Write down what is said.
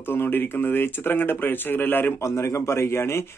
വന്നുകൊണ്ടിരിക്കുന്നത്. ചിത്രം കണ്ട പ്രേക്ഷകരെല്ലാവരും ഒന്നടങ്കം പറയുകയാണ്.